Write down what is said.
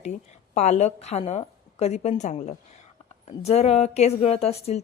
पालक खाणं कधी पण चांगलं. जर केस गळत असतील.